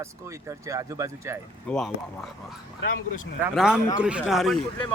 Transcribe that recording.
वास्को इतरचे आजूबाजूचे आहेत. वा वा वा वा. रामकृष्ण. रामकृष्ण हरी. कुठले?